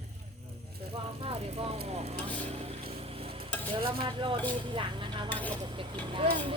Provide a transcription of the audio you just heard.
เดี๋ยวก็เอาข้าวเดี๋ยวก็เอาออกเนาะ เดี๋ยวเรามารอดูทีหลังนะคะ ว่ากระบอกจะกินได้ไหม